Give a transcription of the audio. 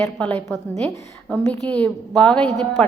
Fall అయిపోతుంది. మీకు బాగా ఇది.